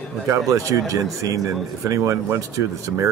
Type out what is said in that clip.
Well, God bless you, Jensine, and if anyone wants to, the